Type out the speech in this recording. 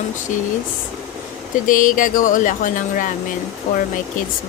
She's. Today, gagawa ulit ako ng ramen for my kids.